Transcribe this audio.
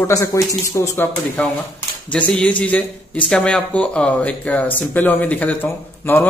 छोटा सा कोई चीज को उसको आपको दिखाऊंगा। जैसे ये चीज है, इसका मैं आपको एक सिंपल वे में दिखा देता हूँ। नॉर्मल।